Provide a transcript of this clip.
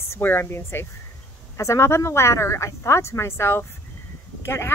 Swear I'm being safe. As I'm up on the ladder, I thought to myself, get